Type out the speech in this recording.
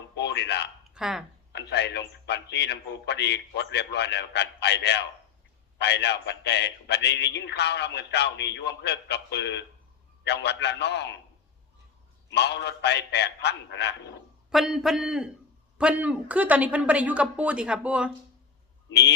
งปู่นี่ล่ะ ค่ะ มันใส่ลงบัญชีหลวงปู่พอดีกดเรียบร้อยแล้วกันไปแล้ว ไปแล้ว บัดนี้ได้ยินข่าวแล้วมื้อเช้านี่อยู่อำเภอกะปือ จังหวัดระนอง เหมารถไป 8,000 นะ เพิ่น คือตอนนี้เพิ่นบ่ได้อยู่กับปู่ติค่ะปู่ หนี